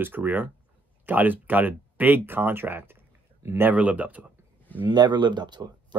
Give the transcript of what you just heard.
His career, got a big contract, never lived up to it. Never lived up to it.